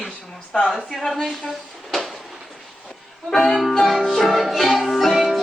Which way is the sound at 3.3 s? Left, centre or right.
Centre.